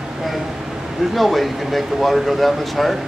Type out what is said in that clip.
And there's no way you can make the water go that much higher.